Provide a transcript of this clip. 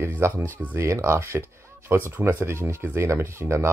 Ihr die Sachen nicht gesehen. Ah, shit. Ich wollte so tun, als hätte ich ihn nicht gesehen, damit ich ihn danach